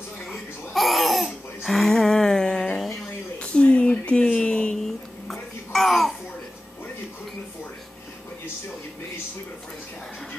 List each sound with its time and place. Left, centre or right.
0.3 s laughter: centre
3.3 s a sound: left
4.8 s babbling: centre